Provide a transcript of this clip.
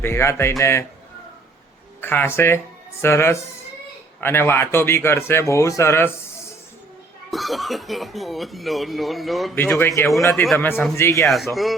ભેગા થઈને ખાશે સરસ અને વાતો બી કરશે બહુ સરસ. બીજું કંઈ કહેવું નથી, તમે સમજી ગયા હશો.